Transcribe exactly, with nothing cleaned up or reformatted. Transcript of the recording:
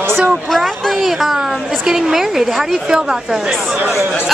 So Bradley um, is getting married. How do you feel about this?